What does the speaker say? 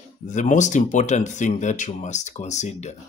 The most important thing that you must consider.